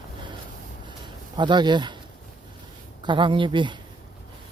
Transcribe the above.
바닥에 가랑잎이.